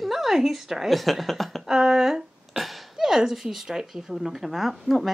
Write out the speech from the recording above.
No, he's straight. Yeah, there's a few straight people knocking about. Not many.